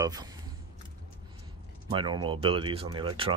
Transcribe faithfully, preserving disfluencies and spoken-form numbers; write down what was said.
My normal abilities on the electronics.